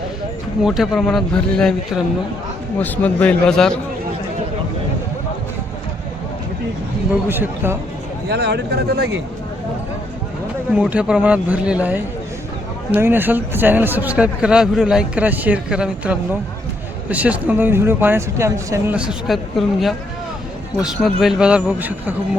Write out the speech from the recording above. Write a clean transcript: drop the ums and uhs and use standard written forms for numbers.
खूप मोठ्या प्रमाणात भरलेला आहे मित्रांनो वसमत बैल बाजार, बघू शकता. याला ऑडिट करायचं नाही. मोठ्या प्रमाणात भरलेला आहे. नवीन असेल तर चॅनल सबस्क्राईब करा, व्हिडिओ लाईक करा, शेअर करा मित्रांनो. तसेच नवनवीन व्हिडिओ पाहण्यासाठी आमच्या चॅनलला सबस्क्राईब करून घ्या. वसमत बैल बाजार बघू शकता, खूप.